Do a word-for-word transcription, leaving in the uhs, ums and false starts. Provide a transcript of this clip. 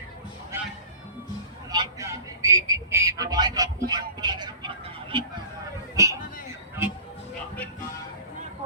หลังจากที่มีพิธีถวายดอกบัวเพื่อแล้วประกาศ ดอกบัวขึ้นมา